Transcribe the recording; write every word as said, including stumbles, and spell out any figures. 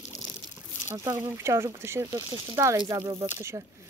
No tak bym chciał, żeby ktoś, się, ktoś to dalej zabrał, bo jak to się.